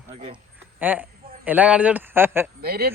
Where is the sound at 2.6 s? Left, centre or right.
Right.